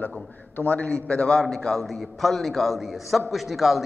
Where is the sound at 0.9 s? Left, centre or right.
Centre.